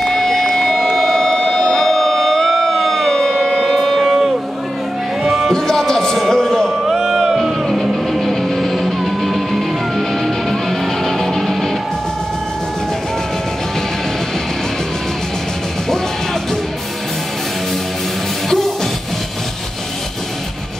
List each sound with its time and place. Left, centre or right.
0.0 s a sound: centre
3.3 s music: centre
5.5 s music: centre
6.3 s a sound: centre
7.0 s music: centre
7.6 s music: centre